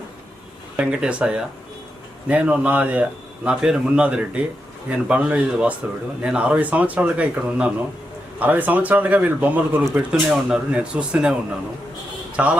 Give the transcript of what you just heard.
వెంకటేశాయ. నా పేరు మున్నాథ్ రెడ్డి. నేను బండ్ల వాస్తవుడు. నేను 60 సంవత్సరాలుగా ఇక్కడ ఉన్నాను. 60 సంవత్సరాలుగా వీళ్ళు బొమ్మల కొలువు పెడుతూనే ఉన్నారు. నేను చూస్తూనే ఉన్నాను. చాలా.